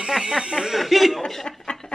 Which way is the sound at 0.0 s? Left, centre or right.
Centre.